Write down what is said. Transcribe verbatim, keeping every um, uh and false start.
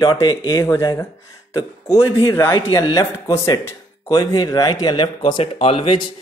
Dot A ए हो जाएगा। तो कोई भी राइट या लेफ्ट कोसेट, कोई भी राइट या left coset always.